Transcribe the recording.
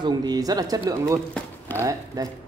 Dùng thì rất là chất lượng luôn. Đấy, đây.